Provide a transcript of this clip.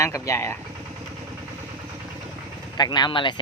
น้ำกับยายอะ ตักน้ำอะไรใส่